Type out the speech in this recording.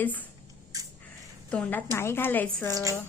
तोंडात नाही घालायचं.